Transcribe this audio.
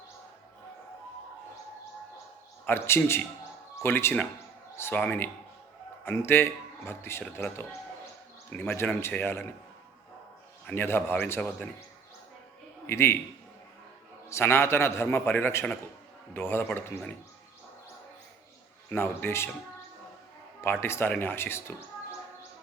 అర్చించి కొలిచిన స్వామిని అంతే భక్తి శ్రద్ధలతో నిమజ్జనం చేయాలని, అన్యథా భావించవద్దని, ఇది సనాతన ధర్మ పరిరక్షణకు దోహదపడుతుందని నా ఉద్దేశ్యం. పాటిస్తారని ఆశిస్తూ.